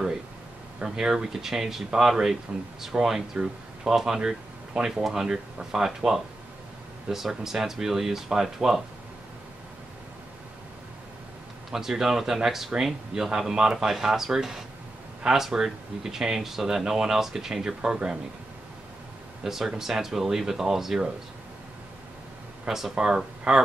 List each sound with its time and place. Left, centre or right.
0.8 s speech: centre
11.7 s speech: centre
19.4 s speech: centre
22.7 s speech: centre